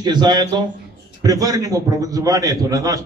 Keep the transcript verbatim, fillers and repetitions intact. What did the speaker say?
Заедно превърнем образованието на нашите.